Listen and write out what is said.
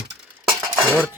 Вартість.